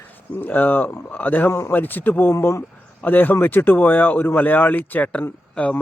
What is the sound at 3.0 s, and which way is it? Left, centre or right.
A man's voice, left.